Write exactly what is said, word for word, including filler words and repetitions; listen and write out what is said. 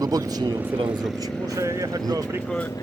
Bogi przy niej otwierane zrobić. Muszę jechać do Brico.